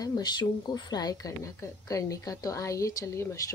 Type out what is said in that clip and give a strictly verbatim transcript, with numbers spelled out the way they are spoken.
Mushroom को fry करना करने का। तो आइए चलिए मशरूम।